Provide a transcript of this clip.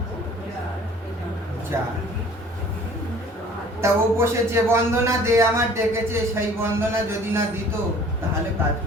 যা। তা ও বসে যে বন্দনা দে আমার ডেকেছে, সেই বন্দনা যদি না দিত তাহলে কাজ।